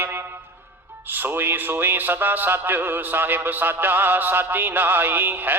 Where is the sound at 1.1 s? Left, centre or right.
Right.